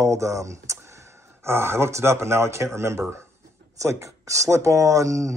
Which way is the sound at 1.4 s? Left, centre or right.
Right.